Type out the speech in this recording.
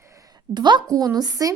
Два конуси.